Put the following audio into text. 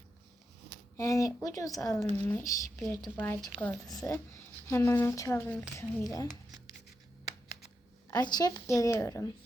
Yani ucuz alınmış bir Dubai çikolatası. Hemen açalım şöyle. Açıp geliyorum.